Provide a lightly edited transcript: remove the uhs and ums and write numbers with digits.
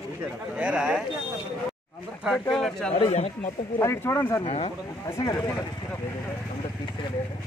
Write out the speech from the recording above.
చూడండి సార్.